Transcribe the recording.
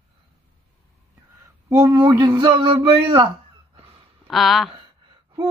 我母亲早就没了。啊。我。